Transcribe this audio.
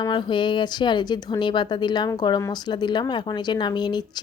আমার হয়ে গেছে। আর এই যে ধনে পাতা দিলাম, গরম মশলা দিলাম, এখন এই যে নামিয়ে নিচ্ছি।